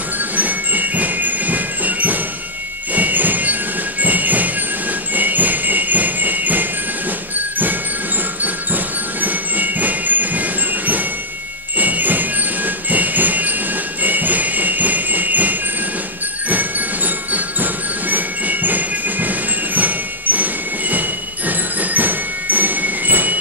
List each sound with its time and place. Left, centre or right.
0.4 s music: right
2.9 s train: right
4.0 s music: right
5.1 s jingle bell: right
8.7 s music: right
14.0 s jingle bell: right
16.4 s music: right
21.5 s music: right